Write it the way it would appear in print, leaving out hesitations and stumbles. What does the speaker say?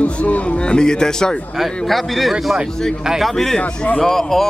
Let me get that shirt. Hey, copy this. Brick life. Hey, copy this. Y'all all.